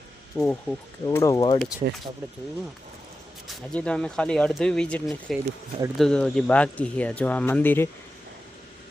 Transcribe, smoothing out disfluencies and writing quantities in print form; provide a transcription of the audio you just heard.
ઓહો, કેવડો વડ છે. આપણે જોયું, હજી તો અમે ખાલી અડધું વિઝિટ નથી કર્યું, અડધું તો હજી બાકી છે. જો આ મંદિર છે.